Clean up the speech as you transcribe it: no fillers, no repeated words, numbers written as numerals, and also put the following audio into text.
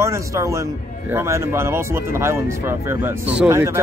Born in Stirling, from Edinburgh, and I've also lived in the Highlands for a fair bit. So